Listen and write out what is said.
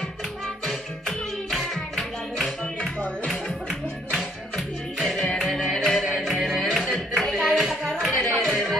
Ay, kaya Tagalog.